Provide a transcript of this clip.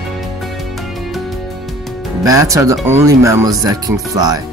Bats are the only mammals that can fly.